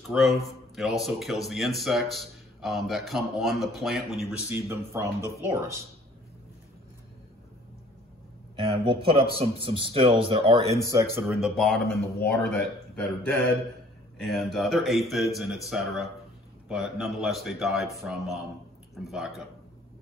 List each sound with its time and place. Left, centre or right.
0.0 s speech: centre
8.5 s a man's voice: centre
11.1 s speech: centre